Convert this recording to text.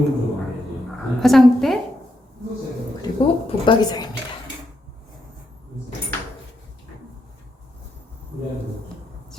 화장대, 그리고 붙박이장입니다.